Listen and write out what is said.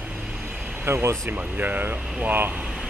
香港市民嘅哇！